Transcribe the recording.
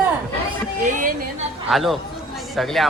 आलो सगळे.